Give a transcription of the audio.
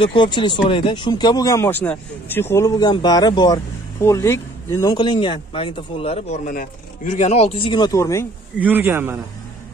Ko'pchilik so'raydi. Shumka bo'lgan mashina, chexoli bo'lgan, bari bor. Pollik lindon qilingan, magnitofonlari bor mana. Yurgani 624 ming yurgan mana.